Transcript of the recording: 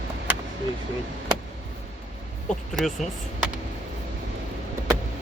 Şuraya şunu oturtuyorsunuz.